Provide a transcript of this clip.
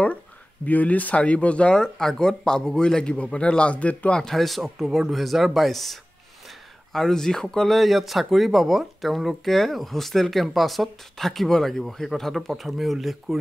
বিয়লি 4 বজাৰ আগত পাবগৈ লাগিব, মানে লাষ্ট ডেটটো 28 অক্টোবৰ 2022। আৰু যিসকলে ইয়াত চাকৰি পাব, তেওঁলোকে হোষ্টেল কেম্পাছত থাকিব লাগিব, সেই কথাটো প্ৰথমে উল্লেখ কৰি।